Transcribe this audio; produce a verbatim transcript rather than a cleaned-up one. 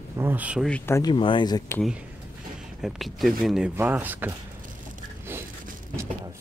Nossa, hoje tá demais aqui. É porque teve nevasca.